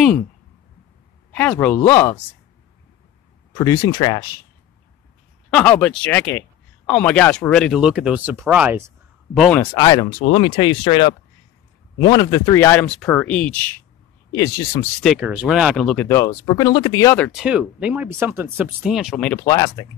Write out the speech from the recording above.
Hasbro loves producing trash. Oh, but check it. Oh my gosh, we're ready to look at those surprise bonus items. Well, let me tell you straight up, one of the three items per each is just some stickers. We're not going to look at those. We're going to look at the other two. They might be something substantial made of plastic.